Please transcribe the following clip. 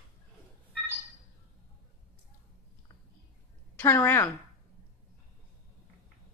Turn around.